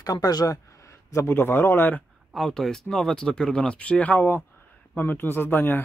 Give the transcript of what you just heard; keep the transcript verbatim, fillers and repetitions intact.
W kamperze zabudowa roller. Auto jest nowe, to dopiero do nas przyjechało. Mamy tu zadanie.